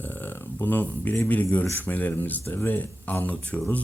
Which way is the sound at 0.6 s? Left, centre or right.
Left.